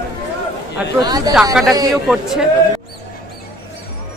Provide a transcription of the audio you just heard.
আর প্রচুর ডাকাডাকিও করছে।